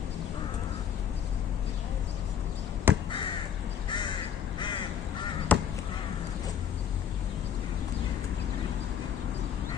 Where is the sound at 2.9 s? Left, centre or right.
Centre.